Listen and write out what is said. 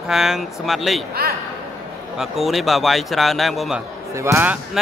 ខាងស្មាត់លីបាទគូនេះបាទវាយច្រើនដែរបងប្អូនបាទសេវា។